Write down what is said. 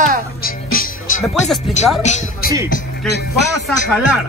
¿Me puedes explicar? Sí, que vas a jalar.